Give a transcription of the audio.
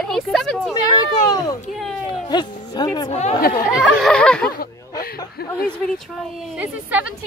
He's 70 Miracle! Yay! Oh, he's really trying. This is 70.